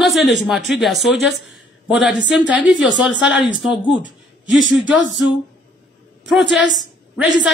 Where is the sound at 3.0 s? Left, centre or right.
Centre.